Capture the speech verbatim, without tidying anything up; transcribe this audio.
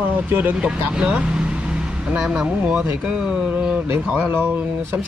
Chưa được chục cặp nữa. Anh em nào muốn mua thì cứ điện thoại alo sớm.